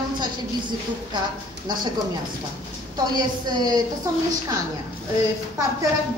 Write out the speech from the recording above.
Się wizytówka naszego miasta. To są mieszkania. W parterach.